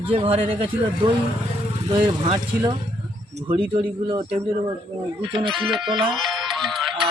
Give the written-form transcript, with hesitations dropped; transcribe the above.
যে ঘরে রেখেছিল দইয়ের ভাঁড় ছিল, ঘড়ি টড়িগুলো টেবিলের উপর গুছোনো ছিল তোলা।